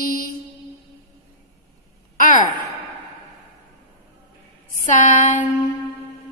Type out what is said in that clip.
2、3。